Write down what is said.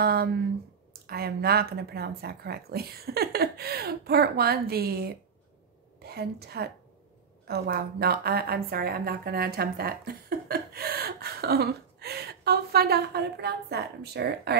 I am not going to pronounce that correctly. Part 1, the Pentateuch. Oh wow, no, I'm sorry, I'm not going to attempt that. I'll find out how to pronounce that, I'm sure. All